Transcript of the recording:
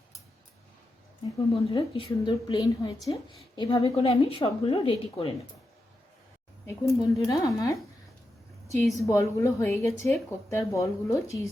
দেখুন বন্ধুরা, কি সুন্দর প্লেন হয়েছে। এভাবে করে আমি সবগুলো রেডি করে নেব। দেখুন বন্ধুরা, আমার চিজ বলগুলো হয়ে গেছে, কোপ্তার বলগুলো চিজ।